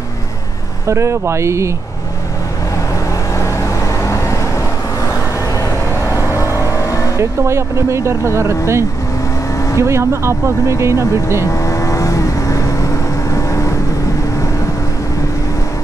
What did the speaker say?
अरे भाई एक तो भाई अपने में ही डर लगा रहता है कि भाई हम आपस में कहीं ना भिड़ जाएं।